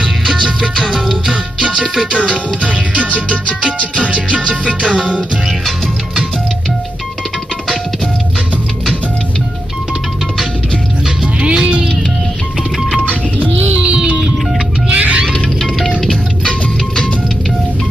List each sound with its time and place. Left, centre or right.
0.8 s music: centre
1.3 s music: right
2.6 s music: right
11.4 s music: right
13.0 s music: right
13.7 s music: right
14.9 s music: right
16.4 s music: left